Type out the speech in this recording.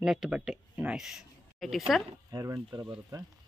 Net ಬಟ್ಟೆ, nice ಐತಿ sir. Hair band ಥರ ಬರುತ್ತೆ.